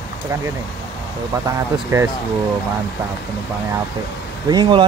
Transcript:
Tekan kene. 1400, guys. Wow, mantap, penumpangnya apik. Wingi.